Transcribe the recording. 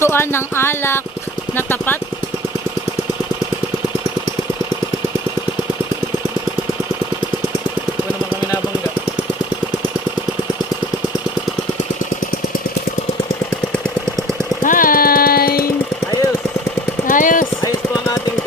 Tuan ng alak na tapat. Hindi naman kami nabangga. Hi! Ayos! Ayos! Ayos po ang ating